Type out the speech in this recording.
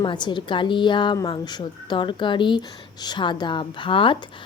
মাছের কালিয়া, মাংসর তরকারি, সাদা ভাত।